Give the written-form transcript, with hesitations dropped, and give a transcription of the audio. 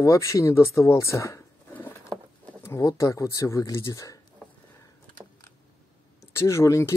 Вообще не доставался. Вот так вот все выглядит. Тяжеленький.